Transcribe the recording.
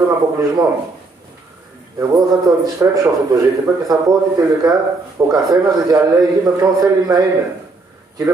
Των αποκλεισμών. Εγώ θα το αντιστρέψω αυτό το ζήτημα και θα πω ότι τελικά ο καθένας διαλέγει με ποιον θέλει να είναι. Και είναι